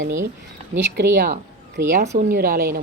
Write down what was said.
నిష్క్రియ క్రియాశూన్యురాలైన.